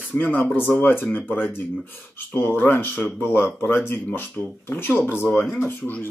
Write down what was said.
Смена образовательной парадигмы, что раньше была парадигма, что получил образование на всю жизнь.